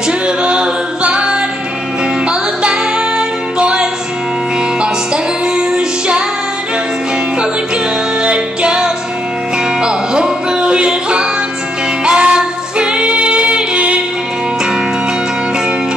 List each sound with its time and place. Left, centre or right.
0.4 s music: right
5.1 s music: centre
8.2 s music: centre